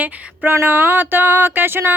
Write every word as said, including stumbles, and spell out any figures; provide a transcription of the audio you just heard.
প্রণত কেশনা।